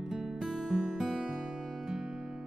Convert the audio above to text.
(no speech)